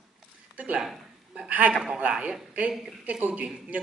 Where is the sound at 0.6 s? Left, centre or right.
Right.